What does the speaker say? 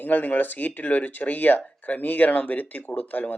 നിങ്ങൾ നിങ്ങളുടെ സീറ്റിൽ ഒരു ചെറിയ ക്രമീകരണം വരുത്തി കൊടുത്താലും.